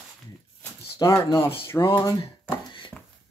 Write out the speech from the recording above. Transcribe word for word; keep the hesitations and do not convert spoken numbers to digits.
Starting off strong.